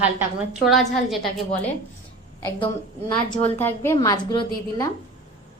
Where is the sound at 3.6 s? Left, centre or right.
Centre.